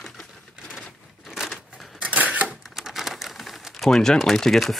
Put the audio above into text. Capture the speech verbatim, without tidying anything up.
Pulling gently to get the